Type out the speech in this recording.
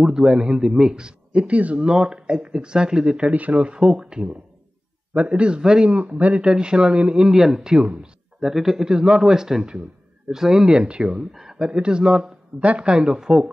Urdu and Hindi mixed. It is not exactly the traditional folk tune, but it is very, very traditional in Indian tunes. That it is not Western tune, it's an Indian tune, but it is not that kind of folk.